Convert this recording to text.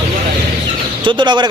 14টা করে।